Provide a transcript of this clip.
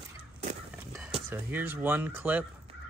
And so here's one clip.